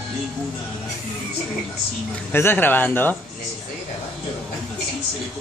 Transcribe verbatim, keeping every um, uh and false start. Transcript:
Ninguna araña está en la cima de ¿Estás grabando? Les estoy grabando. Pero aún así se le.